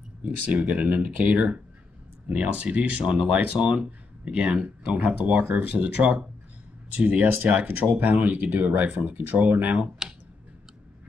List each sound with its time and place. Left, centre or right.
0.2 s speech: right
10.0 s clicking: centre